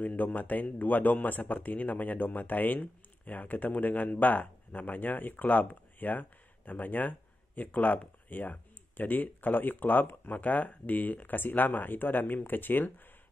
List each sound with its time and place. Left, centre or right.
0.0 s speech: left